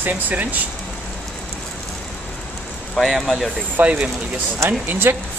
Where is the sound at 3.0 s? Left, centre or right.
Centre.